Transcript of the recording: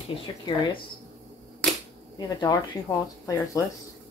In case you're curious. We have a Dollar Tree Haul players list.